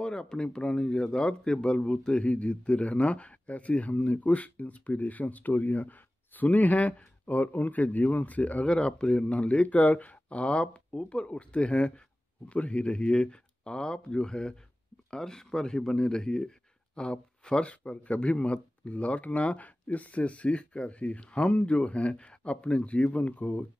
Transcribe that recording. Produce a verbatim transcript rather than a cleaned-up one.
और अपनी पुरानी जायदाद के बलबूते ही जीतते रहना। ऐसी हमने कुछ इंस्पिरेशन स्टोरियाँ सुनी हैं और उनके जीवन से अगर आप प्रेरणा लेकर आप ऊपर उठते हैं, ऊपर ही रहिए, आप जो है अर्श पर ही बने रहिए, आप फर्श पर कभी मत लौटना। इससे सीख कर ही हम जो हैं अपने जीवन को।